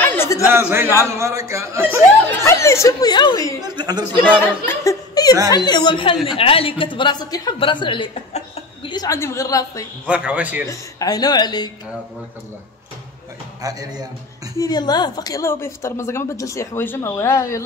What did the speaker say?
لا زين على البركة. بحالي شوفوا ياوي. حضرت البارك. هي بحالي، هو بحالي. عالي كتب راسك، كيحب راسو عليك. قول لي اش عندي من غير راسي. مبارك عواشير. عينو عليك. تبارك الله. ها اريان. يلا باقي يلاه هو بيفطر، مازال ما بدلت ليه حوايجه ما والو.